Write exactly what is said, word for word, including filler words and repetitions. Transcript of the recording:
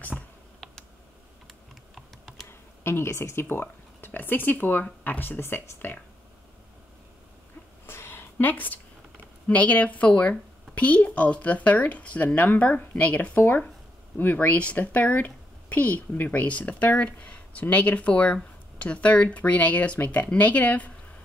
And you get sixty-four. So we've got sixty-four x to the sixth there. Next, negative four p all to the third. So the number, negative four, would be raised to the third. P would be raised to the third. So negative four to the third, three negatives make that negative.